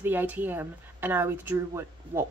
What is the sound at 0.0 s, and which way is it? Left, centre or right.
Speech, centre.